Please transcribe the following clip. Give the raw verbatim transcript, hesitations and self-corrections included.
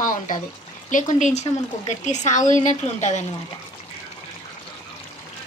బాగుంటుంది. లేకుంటే వేయించినా మనకు గట్టి సాగుయినట్లు ఉంటుంది అన్నమాట.